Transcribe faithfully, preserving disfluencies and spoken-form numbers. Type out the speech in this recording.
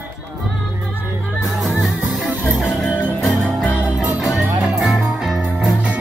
Uh, New Year's Eve, but now I don't know.